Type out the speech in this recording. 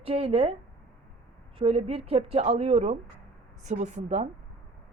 Kepçeyle şöyle bir kepçe alıyorum sıvısından.